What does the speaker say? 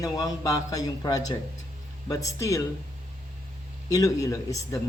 Ginawang baka yung project. But still, Iloilo is the